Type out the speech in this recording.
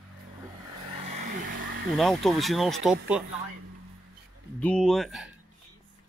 Un'auto vicino allo stop, due.